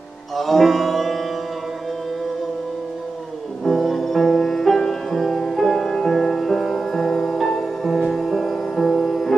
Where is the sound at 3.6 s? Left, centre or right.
Centre.